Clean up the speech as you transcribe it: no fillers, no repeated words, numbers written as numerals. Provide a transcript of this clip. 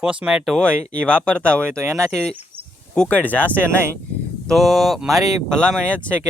ફોસ્મેટ હોય એ વાપરતા હોય તો એનાથી કુકડ જાશે નહીં. તો મારી ભલામણ એ જ છે કે.